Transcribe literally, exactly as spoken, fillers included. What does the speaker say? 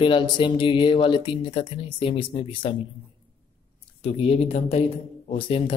Same जो ये वाले तीन नेता थे ना, सेम इसमें भी शामिल होंगे, क्योंकि ये भी धमतरी थे और सेम।